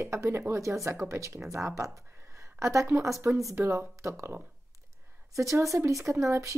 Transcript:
Aby neuletěl za kopečky na západ. A tak mu aspoň zbylo to kolo. Začalo se blýskat na lepší.